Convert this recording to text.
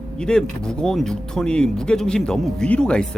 이래 무거운 6톤이 무게중심 너무 위로 가 있어요.